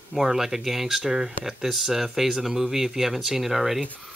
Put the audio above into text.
More like a gangster at this phase of the movie, if you haven't seen it already.